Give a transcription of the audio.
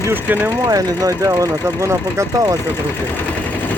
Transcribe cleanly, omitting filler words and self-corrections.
Надюшки немає, не знаю, де вона, там вона покаталася трохи.